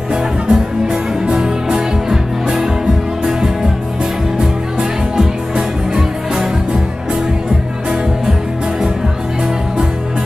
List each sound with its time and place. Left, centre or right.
0.1 s music: centre